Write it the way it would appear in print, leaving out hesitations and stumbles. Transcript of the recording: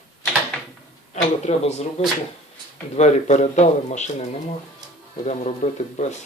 Але треба зробити. Двері передали, машини нема. Будемо робити без.